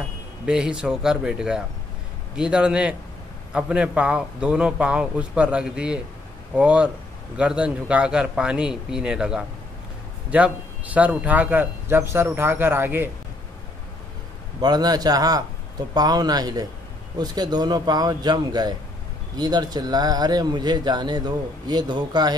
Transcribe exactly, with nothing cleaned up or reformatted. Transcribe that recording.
बेहिस होकर बैठ गया। गीदड़ ने अपने पाँव दोनों पाँव उस पर रख दिए और गर्दन झुकाकर पानी पीने लगा। जब सर उठाकर जब सर उठाकर आगे बढ़ना चाहा तो पाँव ना हिले, उसके दोनों पाँव जम गए। गीदड़ चिल्लाया, अरे मुझे जाने दो, ये धोखा है।